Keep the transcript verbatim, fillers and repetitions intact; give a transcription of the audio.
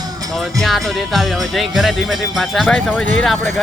તો હવે ત્યાં આટો દેતા આવી. હવે જઈ ઘરે ધીમે ધીમે પાછા. ભાઈ, હવે જઈ રહ્યા આપણે.